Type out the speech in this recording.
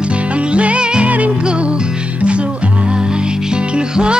I'm letting go so I can hold.